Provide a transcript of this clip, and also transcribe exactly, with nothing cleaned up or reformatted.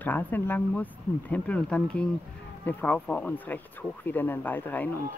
Straße entlang mussten, im Tempel, und dann ging eine Frau vor uns rechts hoch wieder in den Wald rein und